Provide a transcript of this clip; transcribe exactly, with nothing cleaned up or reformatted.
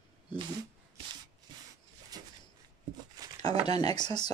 Mhm. Aber dein Ex hast du